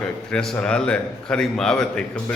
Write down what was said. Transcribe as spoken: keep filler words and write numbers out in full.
Thresher હાલે, ખરીમાં આવે તો ખબર.